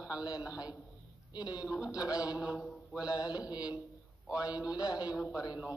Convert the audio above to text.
Waxaan leenahay inaynu u ducayno walaalaheen oo aynu Ilaahay u barino.